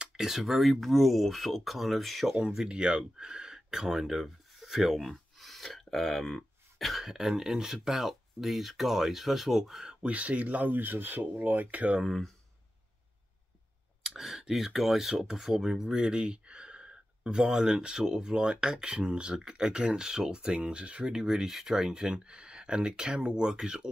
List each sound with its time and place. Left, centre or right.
0.1 s speech: centre
2.4 s speech: centre
4.1 s speech: centre
6.8 s speech: centre
7.1 s speech: centre
10.0 s speech: right
12.0 s speech: centre
14.0 s clicking: centre
14.5 s speech: centre
22.2 s speech: right